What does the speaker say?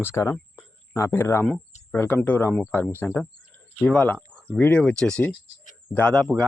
నమస్కారం, నా పేరు Ramu. Welcome to Ramu farming centre. ఇవాళ వీడియో వచ్చేసి దాదాపుగా